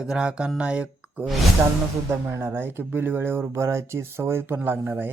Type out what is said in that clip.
ग्राहकांना एक चालनासुद्धा मिळणार आहे की बिल वेळेवर भरायची सवय पण लागणार आहे.